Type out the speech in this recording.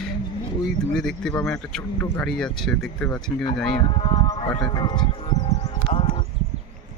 ওই দূরে দেখতে পাবেন একটা ছোট্ট গাড়ি যাচ্ছে, দেখতে পাচ্ছেন কিনা জানি না, বাট দেখছে।